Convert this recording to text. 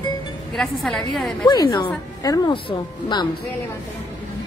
Gracias a la vida de Mercedes Bueno, Sosa. Hermoso. Vamos. Voy a levantar un poquito.